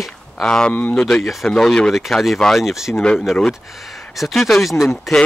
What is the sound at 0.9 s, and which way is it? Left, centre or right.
Speech, centre.